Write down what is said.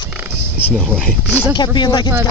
There's no way. I kept being like, it's